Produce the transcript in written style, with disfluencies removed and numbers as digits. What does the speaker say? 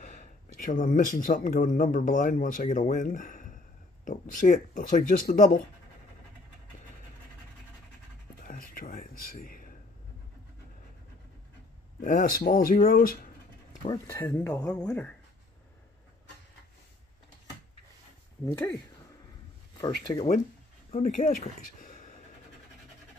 Make sure I'm not missing something. Go number blind once I get a win. Don't see it. Looks like just the double. Let's try and see. Yeah, small zeros for a $10 winner. Okay. First ticket win on the Cash Craze.